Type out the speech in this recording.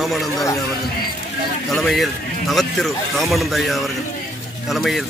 ராமானந்த ஐயா அவர்கள் தலைமையில், தவத்திரு ராமானந்த ஐயா அவர்கள் தலைமையில்.